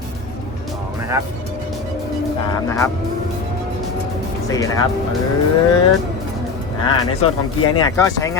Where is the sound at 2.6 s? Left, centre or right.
Centre.